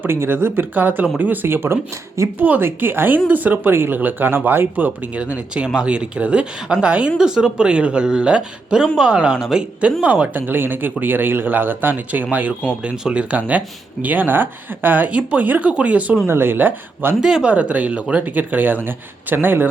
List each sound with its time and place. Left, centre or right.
0.0 s speech: right
2.4 s speech: right
5.1 s speech: centre
9.8 s speech: right
16.2 s speech: right
17.2 s speech: centre
17.5 s speech: right